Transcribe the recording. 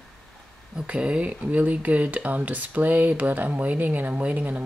Okay, really good display, but I'm waiting and I'm waiting and I'm